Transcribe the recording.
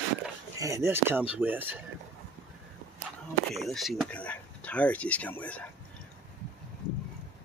And this comes with, okay, let's see what kind of tires these come with.